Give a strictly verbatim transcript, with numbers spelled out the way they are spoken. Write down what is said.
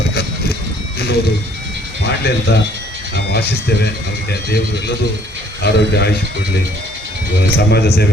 ಅವರು ಮಾಡಲಿ ಅಂತ ನಾವು ಆಶಿಸ್ತೇವೆ. ಅವರಿಗೆ ದೇವರು ಎಲ್ಲದೂ ಆರೋಗ್ಯ, ಆಯುಷ್ ಕೊಡಲಿ, ಸಮಾಜ ಸೇವೆ.